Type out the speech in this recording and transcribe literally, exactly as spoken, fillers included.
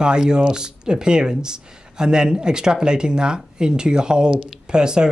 by your appearance and then extrapolating that into your whole persona.